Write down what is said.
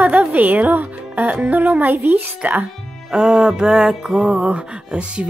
Ma davvero? Non l'ho mai vista. Ah, beh, ecco, si